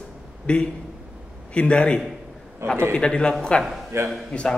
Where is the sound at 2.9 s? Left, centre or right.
Left.